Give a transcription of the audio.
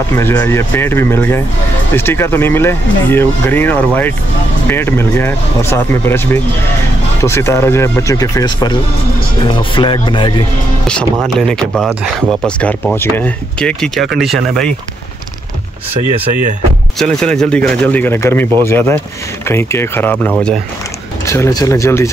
में जो है ये पेंट भी मिल गए, स्टिकर तो नहीं मिले, ये ग्रीन और वाइट पेंट मिल गया है और साथ में ब्रश भी। तो सितारा जो है बच्चों के फेस पर फ्लैग बनाएगी। तो सामान लेने के बाद वापस घर पहुंच गए हैं। केक की क्या कंडीशन है भाई? सही है, सही है। चलें चलें, जल्दी करें जल्दी करें, गर्मी बहुत ज़्यादा है, कहीं केक ख़राब ना हो जाए। चलें चलें जल्दी।